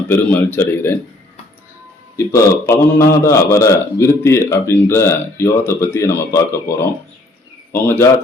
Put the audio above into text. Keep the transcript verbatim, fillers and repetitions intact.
பெரும் மகிழ்ச்சி அடைகிறேன். இப்போ பதினொன்றாவதாக வர விருத்தி அப்படின்ற யோகத்தை பற்றி நம்ம பார்க்க போகிறோம். உங்கள் ஜாதகத்தில்.